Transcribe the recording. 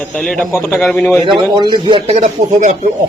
তাহলে এটা কত টাকার বিনিময়ে দিবেন? অনলি 2000 টাকা। এটা প্রথমে।